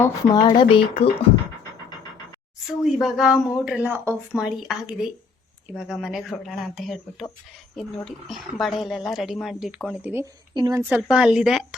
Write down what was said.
Of ಮಾಡಬೇಕು. So ಇವಾಗ ಮೋಟ್ರೆಲ್ಲ of ಮಾಡಿ ಆಗಿದೆ. ಇವಾಗ ಮನೆಗೆ ಹೊರಡೋಣ ಅಂತ ಹೇಳ್ಬಿಟ್ಟು ಇನ್ನು ನೋಡಿ, ಬಳೆಯಲ್ಲೆಲ್ಲ ರೆಡಿ ಮಾಡಿ ಇಟ್ಕೊಂಡಿದ್ದೀವಿ. ಇನ್ನೊಂದು ಸ್ವಲ್ಪ ಅಲ್ಲಿದೆ.